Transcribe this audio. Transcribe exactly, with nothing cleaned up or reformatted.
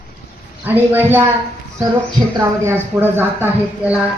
आणि महिला सर्व क्षेत्रामध्ये आज पुढे जात आहेत. याला.